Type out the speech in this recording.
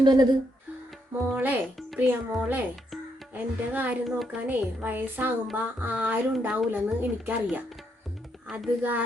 വന്നത്? മോളെ, പ്രിയ മോളെ, എന്റെ കാര്യം നോക്കാനേ വയസ്സാകുമ്പോൾ ആരും ഉണ്ടാവൂലെന്ന് എനിക്കറിയാം. അത്.